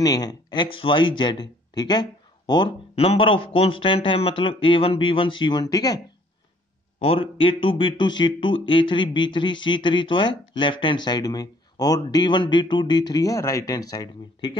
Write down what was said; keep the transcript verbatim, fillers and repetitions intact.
हैं, x Y Z, ठीक है। और number of constant है, मतलब A one B one C one, ठीक है। और A two B two C two A three B three C three तो है left hand side में, और D one D two D three है right hand side में, ठीक है।